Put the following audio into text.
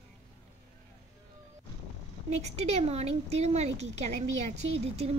Next day morning திருமலைக்கு கிளம்பியாச்சு. இது.